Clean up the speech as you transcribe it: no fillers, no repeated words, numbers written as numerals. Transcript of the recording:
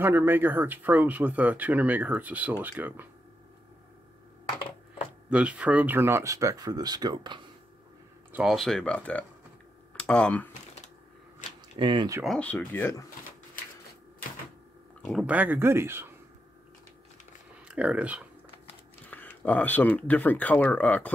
200 megahertz probes with a 200 megahertz oscilloscope. Those probes are not spec for the scope. That's all I'll say about that. And you also get a little bag of goodies. There it is. Some different color